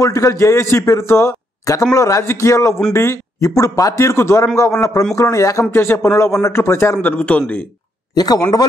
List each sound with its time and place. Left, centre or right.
0.0 s a man's voice: left
5.7 s a man's voice: left
7.2 s a man's voice: centre
8.1 s a man's voice: left